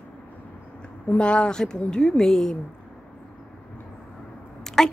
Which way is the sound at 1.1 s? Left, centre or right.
Centre.